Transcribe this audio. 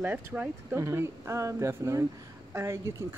Left, right, don't we? Definitely. Ian? You can.